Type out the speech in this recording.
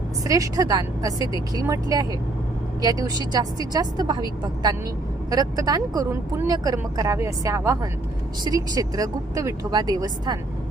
श्रेष्ठ दान असे देखील म्हटले आहे. या दिवशी जास्तीत जास्त भाविक भक्तांनी रक्तदान करून पुण्यकर्म करावे असे आवाहन श्री क्षेत्र गुप्त विठोबा देवस्थान.